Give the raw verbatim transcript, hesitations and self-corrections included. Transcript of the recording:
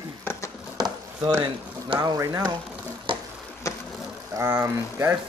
So then now, right now, um, got it.